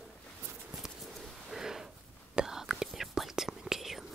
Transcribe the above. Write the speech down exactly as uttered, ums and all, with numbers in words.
Так, теперь пальцами к ее.